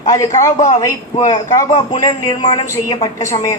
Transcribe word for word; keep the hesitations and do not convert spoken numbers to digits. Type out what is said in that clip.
அது காபாவை காபா புனர் நிர்மாணம் செய்யப்பட்ட சமயம்.